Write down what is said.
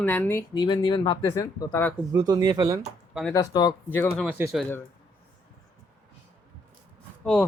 নেননি, নিবেন নিবেন ভাবতেছেন, তো তারা খুব দ্রুত নিয়ে ফেলেন, কারণ এটা স্টক যে কোনো সময় শেষ হয়ে যাবে। ও।